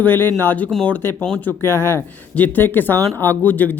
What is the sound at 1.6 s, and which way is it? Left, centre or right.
Speech, left.